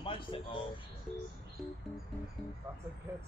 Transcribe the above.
Might just say, oh shit. That's a good.